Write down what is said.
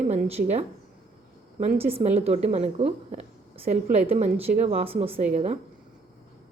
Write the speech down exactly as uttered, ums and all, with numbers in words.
మంచిగా మంచి స్మెల్ తోటి మనకు సెల్ఫ్లో అయితే మంచిగా వాసన వస్తాయి కదా.